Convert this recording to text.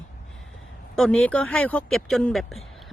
ต้นนี้ก็ให้เขาเก็บจนแบบ